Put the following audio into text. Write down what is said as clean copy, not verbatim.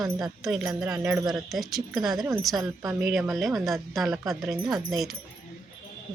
ಒಂದು 10 ಇಲ್ಲಾಂದರೆ 12 ಬರುತ್ತೆ. ಚಿಕ್ಕದಾದರೆ ಒಂದು ಸ್ವಲ್ಪ ಮೀಡಿಯಮಲ್ಲೇ ಒಂದು 14, 10ರಿಂದ 15.